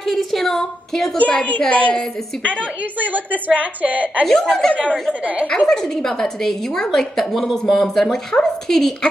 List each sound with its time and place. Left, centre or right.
0.0 s a woman's voice: centre
1.1 s a woman's voice: left
2.8 s a woman's voice: right
4.3 s a woman's voice: centre
5.2 s a woman's voice: right
5.7 s a woman's voice: centre